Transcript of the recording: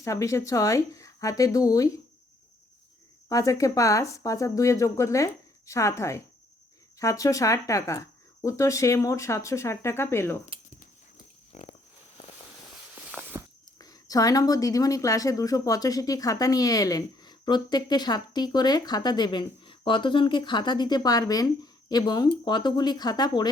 26-এ 6, হাতে 2, 5 একে 5, 5 আর 2-এ যোগ করলে 7 হয়, 760 টাকা। উত্তর, সে মোট 760 টাকা পেল। 6 নম্বর, দিদিমণি ক্লাসে 285টি খাতা নিয়ে এলেন। প্রত্যেককে 7টি করে খাতা দেবেন। কতজনকে খাতা দিতে পারবেন এবং কতগুলি খাতা পড়ে?